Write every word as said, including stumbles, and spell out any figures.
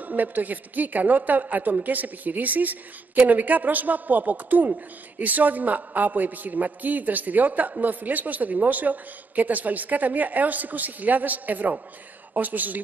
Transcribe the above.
Με πτωχευτική ικανότητα, ατομικές επιχειρήσεις και νομικά πρόσωπα που αποκτούν εισόδημα από επιχειρηματική δραστηριότητα με οφειλές προς το δημόσιο και τα ασφαλιστικά ταμεία έως είκοσι χιλιάδες ευρώ. Ως προς τους